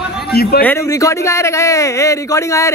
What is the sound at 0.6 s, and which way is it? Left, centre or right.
Speech, centre.